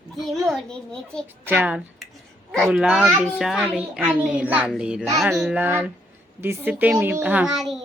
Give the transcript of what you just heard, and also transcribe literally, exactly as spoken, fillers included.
चार गुलाबी साडी आणि लाली लाल लाल दिसते मी. हा.